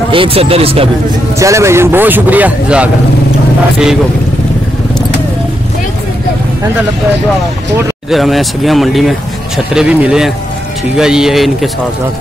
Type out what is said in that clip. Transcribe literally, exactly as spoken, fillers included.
एक सत्तर इसका भी। चले भाई बहुत शुक्रिया, ठीक हो गया। इधर हमें सगिया मंडी में छतरे भी मिले हैं, ठीक है जी। ये इनके साथ साथ।